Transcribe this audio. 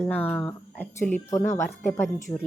Actually ಇಪ್ಪುನ ವರ್ತೆ ಪಂಜುರ್ಲಿ.